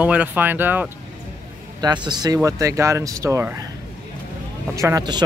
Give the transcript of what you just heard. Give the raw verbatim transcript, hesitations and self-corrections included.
One way to find out, that's to see what they got in store. I'll try not to show.